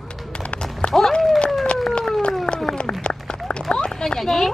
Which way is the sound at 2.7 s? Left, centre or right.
Left.